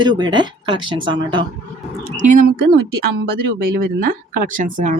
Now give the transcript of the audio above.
രൂപയുടെ കളക്ഷൻസ് ആണ് കേട്ടോ. ഇനി നമുക്ക് 150 രൂപയിൽ വരുന്ന കളക്ഷൻസ് കാണാം.